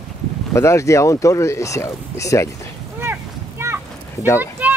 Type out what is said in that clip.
Подожди, а он тоже сядет. Да.